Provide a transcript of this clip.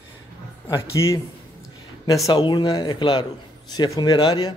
Aqui, nessa urna, é claro, se é funerária.